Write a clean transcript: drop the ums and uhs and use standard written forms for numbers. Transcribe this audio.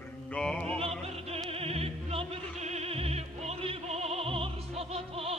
La perdé, au rimorso fatale.